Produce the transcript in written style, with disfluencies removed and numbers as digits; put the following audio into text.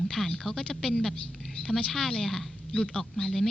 ฐานเขาก็จะเป็นแบบธรรมชาติเลยค่ะ หลุดออกมาเลยไม่